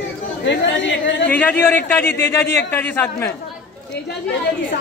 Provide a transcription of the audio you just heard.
तेजा जी और एकता जी, तेजा जी एकता जी साथ में।